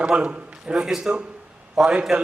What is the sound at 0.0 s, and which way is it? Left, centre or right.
A man's voice, right.